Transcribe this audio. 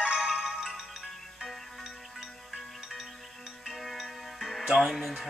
Diamond.